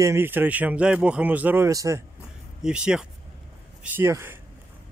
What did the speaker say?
Викторовичем. Дай Бог ему здоровья и всех, всех.